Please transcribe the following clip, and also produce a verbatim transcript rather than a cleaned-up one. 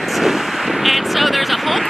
And so there's a whole